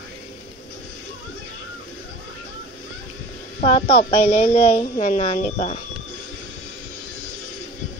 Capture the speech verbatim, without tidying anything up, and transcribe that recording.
ว่าต่อไปเรื่อยๆ นานๆดีกว่า